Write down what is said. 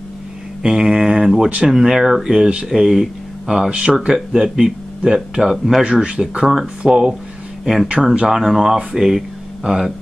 And what's in there is a circuit that measures the current flow and turns on and off a